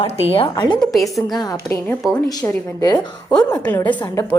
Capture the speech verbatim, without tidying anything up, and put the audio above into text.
வார்த்தையை அளந்து பேசுங்க அப்படின்னு புவனேஸ்வரி வந்து ஊர் மக்களோட சண்டை.